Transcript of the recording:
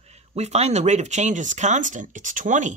We find the rate of change is constant. It's 20.